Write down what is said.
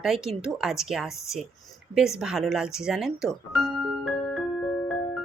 কিন্তু আজকে আসছে। বেশ ভালো লাগছে জানেন তো।